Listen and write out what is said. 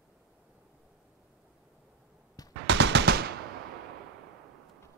(no speech)